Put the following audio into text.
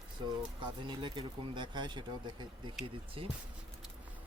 So কাঁধে নিলে কীরকম দেখায় সেটাও দেখিয়ে দিচ্ছি।